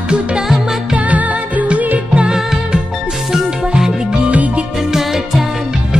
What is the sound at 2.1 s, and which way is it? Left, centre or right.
Music, right.